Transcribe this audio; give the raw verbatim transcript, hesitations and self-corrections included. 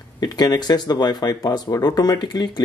It can access the Wi-Fi password automatically.